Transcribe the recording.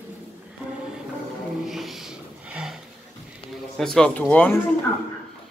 Let's go up to 1.